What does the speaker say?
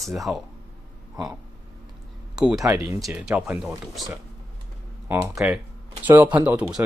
之后，固态凝结叫喷头堵塞。OK，所以说喷头堵塞。